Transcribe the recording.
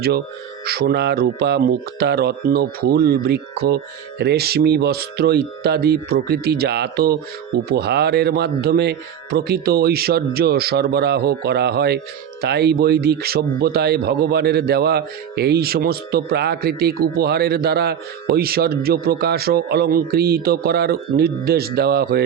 সোনা, রূপা, মুক্তা, রত্ন, ফুল, বৃক্ষ, রেশমি বস্ত্র ইত্যাদি প্রকৃতিজাত উপহারের মাধ্যমে প্রকৃত ঐশ্বর্য সরবরাহ করা হয়। তাই বৈদিক সভ্যতায় ভগবানের দেওয়া এই সমস্ত প্রাকৃতিক উপহারের দ্বারা ঐশ্বর্য প্রকাশ ও অলঙ্কৃত করার নির্দেশ দেওয়া হয়েছে।